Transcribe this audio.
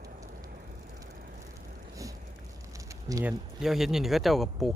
นี่เดี๋ยวเห็นอยู่นี่เขาเจ้าก็ปลูก